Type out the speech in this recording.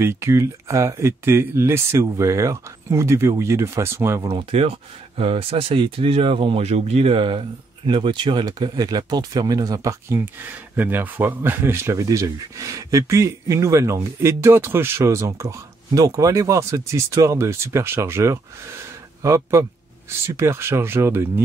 Véhicule a été laissé ouvert ou déverrouillé de façon involontaire. Ça y était déjà avant. Moi, j'ai oublié la voiture avec la porte fermée dans un parking la dernière fois. Je l'avais déjà eu. Et puis, une nouvelle langue et d'autres choses encore. Donc, on va aller voir cette histoire de superchargeur. Hop, superchargeur de